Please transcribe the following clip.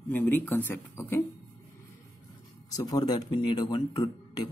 Memory concept. Okay, so for that we need a one truth table.